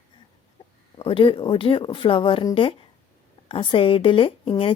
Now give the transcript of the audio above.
ഒരു ഫ്ലവറിന്റെ ആ സൈഡിൽ ഇങ്ങനെ.